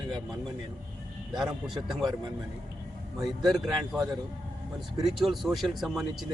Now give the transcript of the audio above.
గారు మన్మని, నేను దారం పురుషోత్తం గారు మన్మని. మా ఇద్దరు గ్రాండ్ ఫాదరు మన స్పిరిచువల్ సోషల్కి సంబంధించింది.